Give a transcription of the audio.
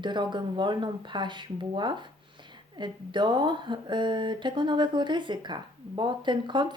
Drogę wolną, paź buław do tego nowego ryzyka, bo ten konflikt.